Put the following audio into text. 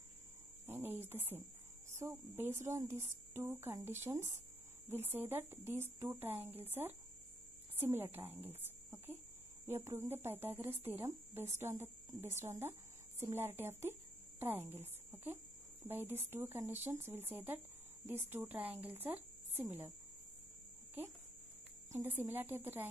and A is the same. So based on these two conditions, we'll say that these two triangles are similar triangles. Okay, we are proving the Pythagoras theorem based on the similarity of the triangles. Okay, by these two conditions, we'll say that these two triangles are similar. Okay, in the similarity of the triangle.